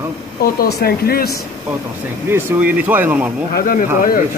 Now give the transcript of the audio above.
Auto 5 lustres. Auto 5 lustres و nettoyer normalement. هذا nettoyeur.